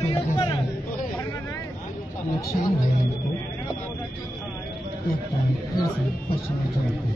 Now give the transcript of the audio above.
वजह से नुकसान हुआ इनको। एक पॉइंट फिर से पश्चिमी जोन को।